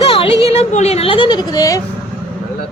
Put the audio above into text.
அழுகியெல்லாம் போலியே, நல்லா தானே இருக்குது. நல்லா.